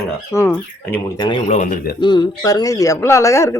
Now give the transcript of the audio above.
அஞ்சு மூடி தேங்காயும் உள்ள வந்திருக்கு. பாருங்க, இது எவ்வளோ அழகா இருக்கு.